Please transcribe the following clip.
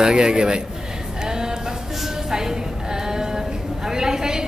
Okey, baik. Lepas tu saya hari lahir saya.